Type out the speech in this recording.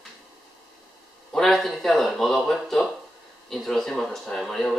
Una vez iniciado el modo webtop, introducimos nuestra memoria